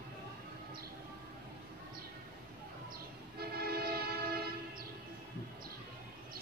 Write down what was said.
(no speech)